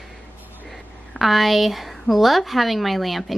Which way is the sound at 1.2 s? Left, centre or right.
Centre.